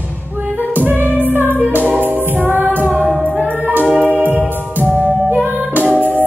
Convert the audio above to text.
With a taste of your lips, I'm alright. You're just